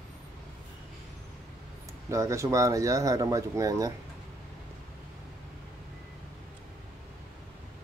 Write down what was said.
Rồi cây số 3 này giá 230.000 nha.